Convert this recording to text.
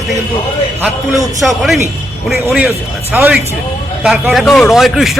কিন্তু হাত তুলে উৎসাহ করেনি, উনি স্বাভাবিক ছিলেন। তার কারণ দেখো, রয়কৃষ্ণ।